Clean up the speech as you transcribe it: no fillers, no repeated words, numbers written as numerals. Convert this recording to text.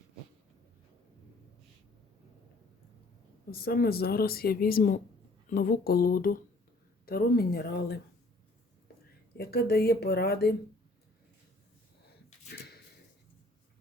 Саме зараз я візьму нову колоду Таро Мінерали, яка дає поради.